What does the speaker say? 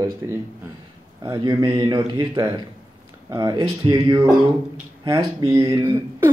University. You may notice that STU has been